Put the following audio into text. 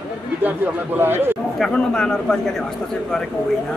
विद्यार्थीहरूलाई बोलाएर। काठमाडौँ महानगरपालिकाले हस्तक्षेप गरेको होइन।